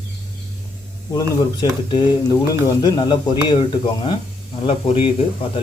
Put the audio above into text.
உளுந்து பருப்பு சேர்த்துட்டு இந்த உளுந்து வந்து நல்லா பொரிய விட்டுக்கோங்க. நல்லா பொரியுது.